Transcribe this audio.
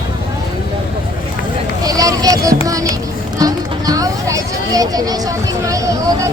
ಎಲ್ಲರಿಗೆ good morning. ನಾವು ರಾಯಚೂರಿಗೆ Chennai shopping mall ಹೋಗಕ್ಕೆ.